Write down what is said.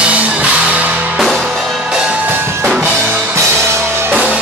(no speech)